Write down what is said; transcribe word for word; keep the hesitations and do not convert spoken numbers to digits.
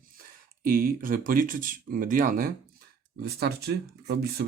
I żeby policzyć medianę, wystarczy robić sobie.